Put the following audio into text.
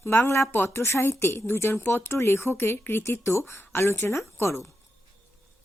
বাংলা পত্র সাহিত্যে দুজন পত্র লেখকের কৃতিত্ব আলোচনা করো।